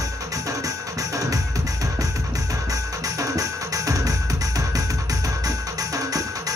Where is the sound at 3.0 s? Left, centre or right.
Right.